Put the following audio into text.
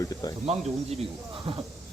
있겠다. 전망 좋은 집이고.